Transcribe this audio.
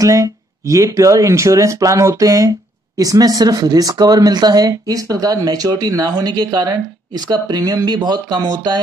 लें। ये pure insurance plan होते हैं, इसमें सिर्फ रिस्क कवर मिलता है। इस प्रकार मैच्योरिटी ना होने के कारण इसका प्रीमियम भी बहुत कम होता है।